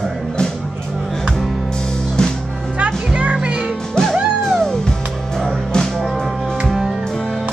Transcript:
Tachidermy! Woohoo!